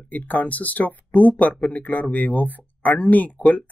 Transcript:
It consists of two perpendicular wave of unequal